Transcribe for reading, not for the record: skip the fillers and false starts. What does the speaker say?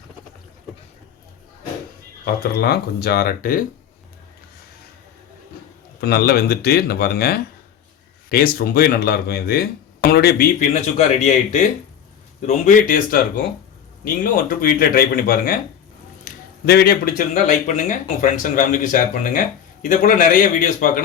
பார்த்துடலாம், கொஞ்சம் ஆறட்டு. இப்போ நல்லா வெந்துட்டு இந்த பாருங்கள், டேஸ்ட் ரொம்பவே நல்லாயிருக்கும். இது நம்மளுடைய பீஃப் எண்ணெய் சுக்கா ரெடி ஆகிட்டு இது ரொம்பவே டேஸ்ட்டாக இருக்கும். நீங்களும் ஒரு ட்ரிப் வீட்டில் ட்ரை பண்ணி பாருங்கள். இந்த வீடியோ பிடிச்சிருந்தா லைக் பண்ணுங்கள், உங்கள் ஃப்ரெண்ட்ஸ் அண்ட் ஃபேமிலிக்கு ஷேர் பண்ணுங்கள். இதை போல் நிறைய வீடியோஸ் பார்க்கணும்.